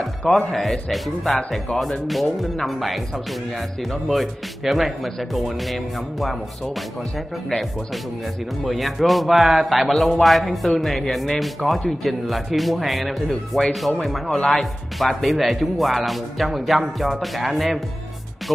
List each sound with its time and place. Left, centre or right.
0.5 s speech: centre
8.6 s speech: centre
14.3 s speech: centre
14.6 s speech: centre